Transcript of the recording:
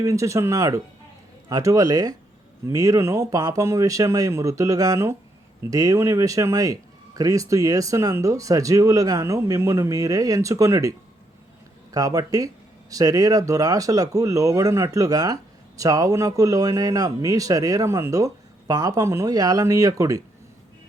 జీవించుచున్నాడు. అటువలే మీరును పాపము విషయమై మృతులుగాను, దేవుని విషయమై క్రీస్తు యేసునందు సజీవులుగాను మిమ్మును మీరే ఎంచుకొనుడి. కాబట్టి శరీర దురాశలకు లోబడునట్లుగా చావునకు లోనైన మీ శరీరమందు పాపమును ఏలనీయకుడి.